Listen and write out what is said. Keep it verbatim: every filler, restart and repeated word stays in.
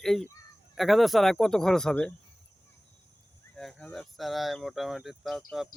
এই এক হাজার চারায় কত খরচ হবে? এক হাজার চারায় মোটামুটি তাও তো।